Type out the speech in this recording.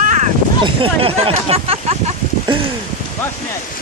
Ваш мяч.